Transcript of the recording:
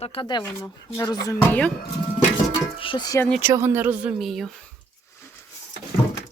Так, а де воно? Не розумію. Щось я нічого не розумію.